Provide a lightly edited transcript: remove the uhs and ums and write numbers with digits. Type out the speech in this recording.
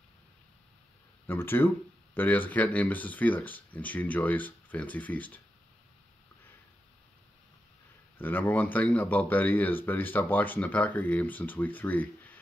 Number two, Betty has a cat named Mrs. Felix, and she enjoys Fancy Feast. And the number one thing about Betty is Betty stopped watching the Packer game since week 3.